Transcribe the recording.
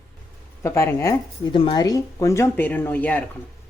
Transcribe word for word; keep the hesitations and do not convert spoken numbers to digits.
இப்போ பாருங்கள், இது மாதிரி கொஞ்சம் பெருநொய்யாக இருக்கணும்.